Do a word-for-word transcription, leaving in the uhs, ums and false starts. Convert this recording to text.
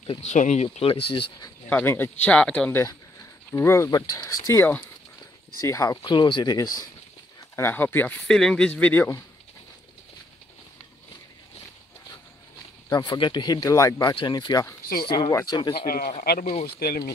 Been showing you places, having a chat on the road, but still, you see how close it is. And I hope you are feeling this video. Don't forget to hit the like button if you are still So uh, watching this video. Uh, Adobe was telling me.